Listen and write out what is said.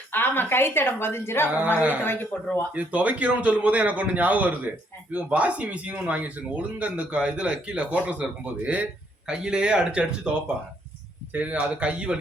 ஆமா, கைத்தடம் பதிஞ்சிரும். அப்புறம் மறுபடியும் துவைக்க போட்டுருவோம். இது துவைக்கிறோம்னு சொல்லும் போது எனக்கு ஒண்ணு ஞாபகம் வருது. இது வாஷிங் மிஷின் ஒண்ணு வாங்கி வச்சிருங்க. ஒழுங்கா இந்த இதுல கீழே குவார்டர்ஸ்ல இருக்கும்போது கையிலேயே அடிச்சு அடிச்சு துவைப்பாங்க. சரி, அது கை வலி.